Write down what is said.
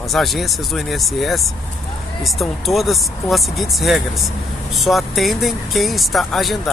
As agências do INSS estão todas com as seguintes regras: só atendem quem está agendado.